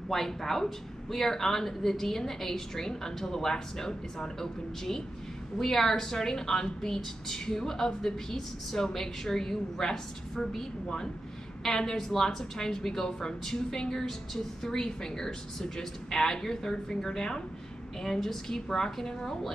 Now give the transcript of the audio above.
Wipeout. We are on the D and the A string until the last note is on open G. We are starting on beat 2 of the piece, so make sure you rest for beat 1. And there's lots of times we go from 2 fingers to 3 fingers, so just add your third finger down and just keep rocking and rolling.